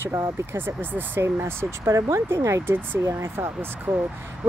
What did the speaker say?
At all because it was the same message. But one thing I did see and I thought was cool.